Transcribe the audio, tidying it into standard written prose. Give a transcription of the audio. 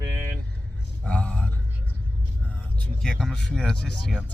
আর চুমকি এখনো শুয়ে আছে, শ্রেয়াংশ।